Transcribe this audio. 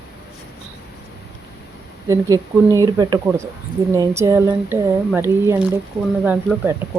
దీనికి ఎక్కువ నీరు పెట్టకూడదు. దీన్ని ఏం చేయాలంటే మరీ ఎండ ఎక్కువ ఉన్న దాంట్లో పెట్టకూడదు.